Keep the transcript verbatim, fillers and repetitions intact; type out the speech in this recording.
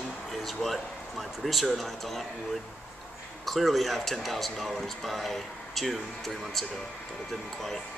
Is what my producer and I thought would clearly have ten thousand dollars by June, three months ago, but it didn't quite.